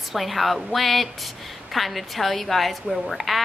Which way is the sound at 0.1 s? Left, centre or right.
Centre.